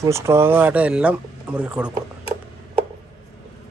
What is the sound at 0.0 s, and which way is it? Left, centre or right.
Speech, centre.